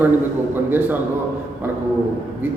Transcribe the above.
మీకు కొన్ని దేశాల్లో మనకు.